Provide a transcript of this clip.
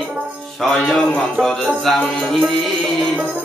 স্বয়ং অন্তর্যামী রে।